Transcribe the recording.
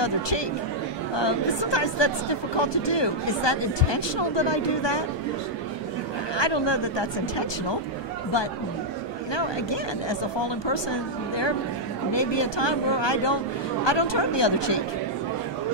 Other cheek. But sometimes that's difficult to do. Is that intentional that I do that? I don't know that that's intentional, but again, as a fallen person, there may be a time where I don't turn the other cheek.